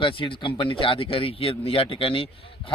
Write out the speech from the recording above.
Seeds कंपनीचे अधिकारी हे या ठिकाणी.